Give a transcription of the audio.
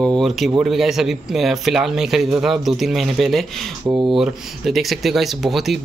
और कीबोर्ड भी गाइस अभी फ़िलहाल में ही ख़रीदा था 2-3 महीने पहले। और तो देख सकते हो गाइस बहुत ही।